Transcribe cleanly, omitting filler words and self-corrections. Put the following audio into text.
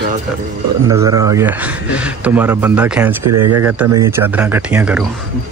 नज़र आ गया। तुम्हारा बंदा खींच के ले गया, कहता मैं ये चादरें इकट्ठियाँ करूँ।